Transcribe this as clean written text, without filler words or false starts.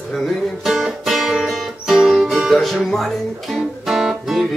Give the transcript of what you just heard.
Даже маленьким.